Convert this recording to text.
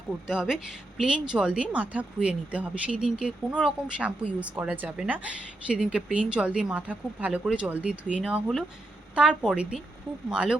করতে হবে, প্লেন জল দিয়ে মাথা ধুয়ে নিতে হবে। সেই দিনকে কোনো রকম শ্যাম্পু ইউজ করা যাবে না। সেদিনকে প্লেন জল দিয়ে মাথা খুব ভালো করে জল দিয়ে ধুয়ে নেওয়া হলো। তারপরের দিন খুব ভালো।